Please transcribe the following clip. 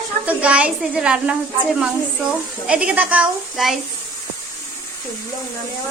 তো গাইস, এই যে রান্না হচ্ছে মাংস, এদিকে তাকাও গাইস।